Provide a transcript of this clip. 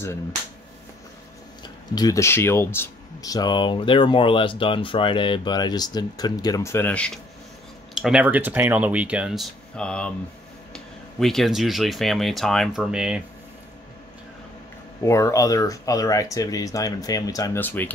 And do the shields. So they were more or less done Friday, but I just couldn't get them finished. I never get to paint on the weekends. Weekends usually family time for me, or other activities, not even family time this weekend.